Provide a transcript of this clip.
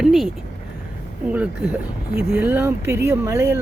தண்ணி உங்களுக்கு இது எல்லாம் பெரிய மலையெல்லாம்.